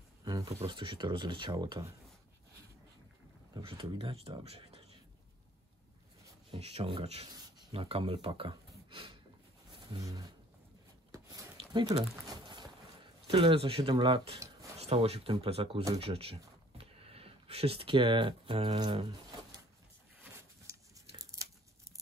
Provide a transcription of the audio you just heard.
Po prostu się to rozleciało. To. Dobrze to widać? Dobrze widać. Ten ściągacz na CamelBaka. No i tyle. Tyle za 7 lat stało się w tym plecaku złych rzeczy. Wszystkie